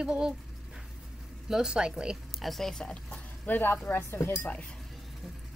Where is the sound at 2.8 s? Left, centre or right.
Centre.